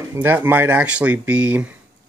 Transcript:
That might actually be